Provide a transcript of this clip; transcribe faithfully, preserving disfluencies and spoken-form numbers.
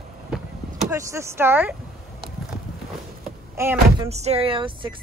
Push the start. A M F M stereo, six.